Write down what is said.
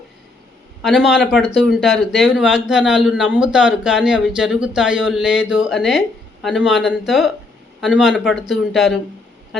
అనుమానపడుతూ ఉంటారు. దేవుని వాగ్దానాలు నమ్ముతారు, కానీ అవి జరుగుతాయో లేదో అనే అనుమానంతో అనుమానపడుతూ ఉంటారు.